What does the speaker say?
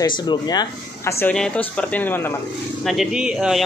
Sebelumnya hasilnya itu seperti ini teman-teman. Nah, jadi yang